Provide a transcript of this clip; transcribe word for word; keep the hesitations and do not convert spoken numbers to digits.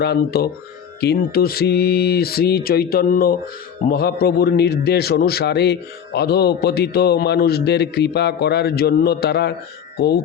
ভ্রান্ত। কিন্তু শ্রী শ্রী চৈতন্য মহাপ্রভুর নির্দেশ অনুসারে অধঃপতিত মানুষদের কৃপা করার জন্য তারা। কৌ।